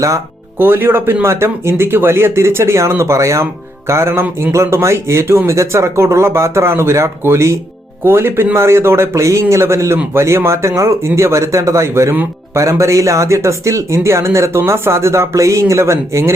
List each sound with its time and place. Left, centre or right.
0.6 s speech: right